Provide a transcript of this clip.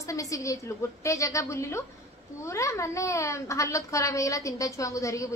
ମିଶିକି ଯାଇଥିଲୁ, ଗୋଟେ ଜାଗା ବୁଲିଲୁ, ପୁରା ମାନେ ହାଲତ ଖରାପ ହେଇଗଲା ତିନିଟା ଛୁଆଙ୍କୁ ଧରିକି।